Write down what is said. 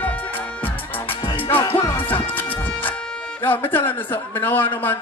Yo, pull on, sir. Yo, me telling you something. Me no want no man.